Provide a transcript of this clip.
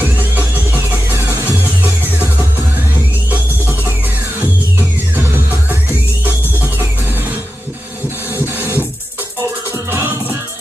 (no speech)